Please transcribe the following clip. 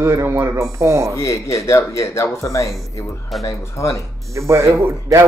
Good in one of them porns. Yeah, that was her name. Her name was Honey. But that